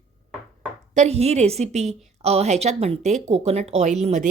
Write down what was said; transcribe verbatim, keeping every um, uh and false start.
तर ही रेसिपी ह्याच्यात बनते कोकोनट ऑइलमध्ये.